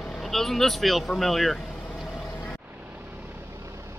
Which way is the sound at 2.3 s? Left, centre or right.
Left.